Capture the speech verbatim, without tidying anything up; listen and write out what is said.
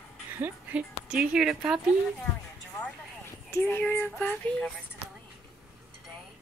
Do you hear the puppies? Do you hear the puppies?